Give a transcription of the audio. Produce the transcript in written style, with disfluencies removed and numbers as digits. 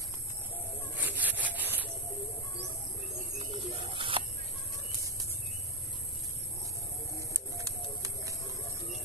(no speech)